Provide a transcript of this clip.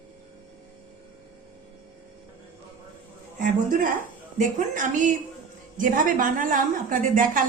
হ্যাঁ বন্ধুরা, দেখুন আমি যেভাবে বানালাম আপনাদের দেখালাম।